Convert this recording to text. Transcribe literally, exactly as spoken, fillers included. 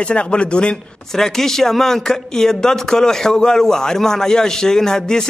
Aysan aqbali doonin. Saraakiishii ammaanka iyo dad kaloo xogaal u ah arrimahan ayaa sheegay in haddii.